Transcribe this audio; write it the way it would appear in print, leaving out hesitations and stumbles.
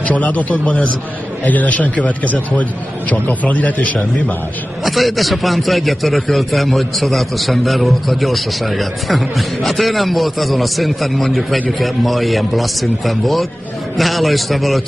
Családotokban ez egyenesen következett, hogy csak a Fradi lett és semmi más? Hát a édesapámtól egyet örököltem, hogy csodálatos ember volt, a gyorsaságát. Hát ő nem volt azon a szinten, mondjuk vegyük, ma ilyen blasz szinten volt, de hála Isten valahogy.